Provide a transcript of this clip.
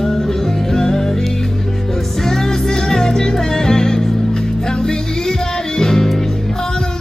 어두운 거리 또 쓸쓸해지네. 텅 빈 이 거리. 어느.